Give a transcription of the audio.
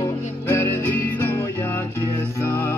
Perdido y aquí está.